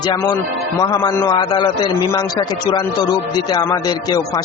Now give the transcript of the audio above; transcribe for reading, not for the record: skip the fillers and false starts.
যেমন মহামান্য আদালতের মীমাংসাকে চূড়ান্ত রূপ দিতে আমাদেরকেও।